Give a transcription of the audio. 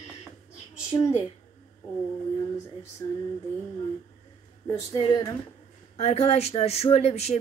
Şimdi o yalnız efsane değil mi? Gösteriyorum. Arkadaşlar, şöyle bir şey.